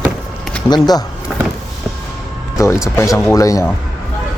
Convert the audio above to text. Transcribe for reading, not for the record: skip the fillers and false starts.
Ang ganda. Ito, isa pa isang kulay niya, oh.